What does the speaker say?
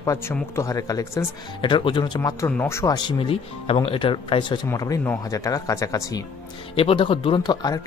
পাচ্ছ মুক্তহারের কালেকশনস। এটার ওজন হচ্ছে মাত্র 980 মিলি এবং এটার প্রাইস হচ্ছে মোটামুটি 9000 টাকার কাছাকাছি। এরপর দেখো দুরন্ত আরেকটা।